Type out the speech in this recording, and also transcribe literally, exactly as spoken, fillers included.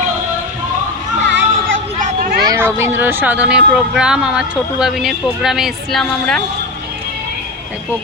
যে রবীন্দ্র সদনের প্রোগ্রাম, আমার ছোটু বাবিনের প্রোগ্রামে এসেছিলাম আমরা। তাই।